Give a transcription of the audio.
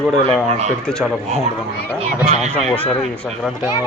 కూడా ఇలా పెడితే చాలా బాగుంటుంది అనమాట. అక్కడ సంవత్సరం ఒకసారి సంక్రాంతి టైంలో.